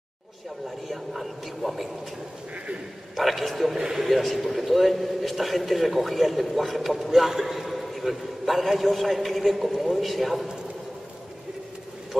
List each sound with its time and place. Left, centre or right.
0.7 s a man's voice: centre
2.5 s speech: right
3.2 s a man's voice: centre